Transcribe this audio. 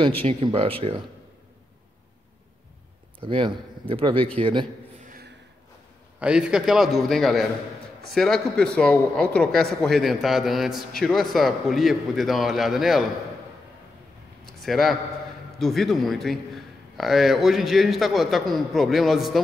Cantinho aqui embaixo aí, ó. Tá vendo? Deu pra ver aqui, né? Aí fica aquela dúvida, hein, galera? Será que o pessoal, ao trocar essa correia dentada antes, tirou essa polia pra poder dar uma olhada nela? Será? Duvido muito, hein? Hoje em dia a gente tá com um problema, nós estamos